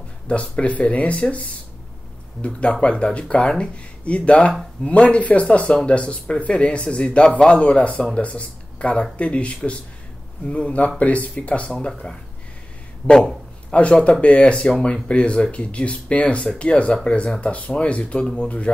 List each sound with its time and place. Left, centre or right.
0.3 s speech: left
2.7 s speech: left
13.7 s a man's voice: left
14.4 s speech: centre
18.2 s speech: centre